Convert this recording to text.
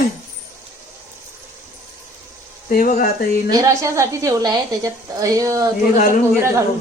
ते बघा आता हे ना हे रशासाठी ठेवलं आहे, त्याच्यात हे थोडंसं खोबरं घालून घेतो. घालून.